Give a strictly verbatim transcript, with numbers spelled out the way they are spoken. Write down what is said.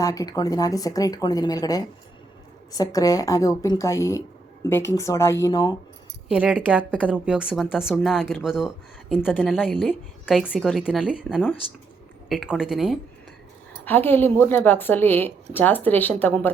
ಹಾಕಿಟ್ಕೊಂಡಿದ್ದೀನಿ. ಹಾಗೆ ಸಕ್ಕರೆ ಇಟ್ಕೊಂಡಿದ್ದೀನಿ ಮೇಲ್ಗಡೆ. ಸಕ್ಕರೆ, ಹಾಗೆ ಉಪ್ಪಿನಕಾಯಿ, ಬೇಕಿಂಗ್ ಸೋಡಾ, ಈನೋ, ಎಲೆ ಅಡಿಕೆ ಹಾಕಬೇಕಾದ್ರೆ ಉಪಯೋಗಿಸುವಂಥ ಸುಣ್ಣ ಆಗಿರ್ಬೋದು, ಇಂಥದ್ದನ್ನೆಲ್ಲ ಇಲ್ಲಿ ಕೈಗೆ ಸಿಗೋ ರೀತಿಯಲ್ಲಿ ನಾನು ಇಟ್ಕೊಂಡಿದ್ದೀನಿ. ಹಾಗೆ ಇಲ್ಲಿ ಮೂರನೇ ಬಾಕ್ಸಲ್ಲಿ ಜಾಸ್ತಿ ರೇಷನ್ ತೊಗೊಂಬರ್.